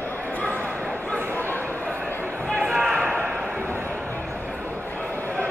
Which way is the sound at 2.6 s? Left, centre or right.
Centre.